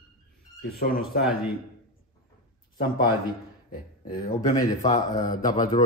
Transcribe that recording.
Che sono stati stampati, ovviamente fa da padrone.